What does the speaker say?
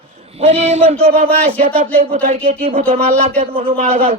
कोणी म्हणतो बाबा शेतातले बुथडके ती भूत मला लागतात म्हणून माळ घालतो.